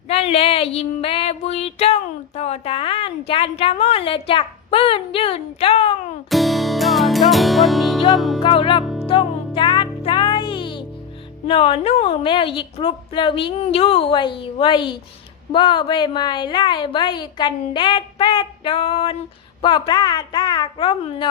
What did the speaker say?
นั่นแหละยิ้มแบ้บุยจ้อง ทอทหารชาญสมรและชักปืนยืนตรง ธอธงคนนิยมเคารพธงชาติไทย นอหนูแมวหยิกขลุบแล้ววิ่งอยู่ไวไว บอใบไม้หลายใบกันแดดแผดร้อน ปอปลาตากลม ณ